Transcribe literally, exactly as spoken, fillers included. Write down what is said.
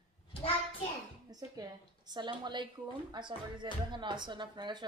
It's okay. আসসালামু আলাইকুম। আশা করি যে যেখানে আছেন আপনারা।